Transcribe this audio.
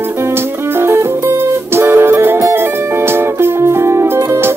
(no speech)